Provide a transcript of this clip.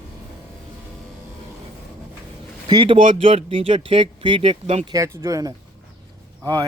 Fit બોધજો નીચે, ઠેક fit એકદમ ખેંચજો એને. હા.